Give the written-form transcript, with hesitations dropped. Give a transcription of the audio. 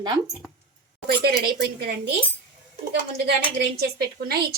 పోపు అయితే రెడీ అయిపోయింది కదండి. ఇంకా ముందుగానే గ్రైండ్ చేసి పెట్టుకున్న ఈ